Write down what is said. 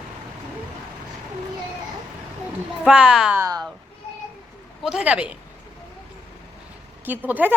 Wow, কোথায় যাবে? কি কোথায়?